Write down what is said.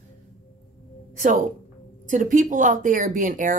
So, to the people out there being